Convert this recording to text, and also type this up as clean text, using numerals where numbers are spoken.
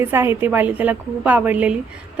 आहे ते बाली त्याला खूप आवडलेली. तर.